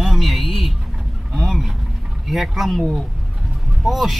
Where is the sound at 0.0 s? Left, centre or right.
Centre.